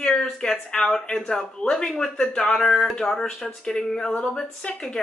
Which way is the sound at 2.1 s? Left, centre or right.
Left.